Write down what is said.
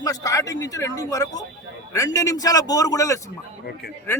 Starting నుంచి ending వరకు 2 నిమిషాల బోర్ కూడా లేదు సినిమా. ఓకే.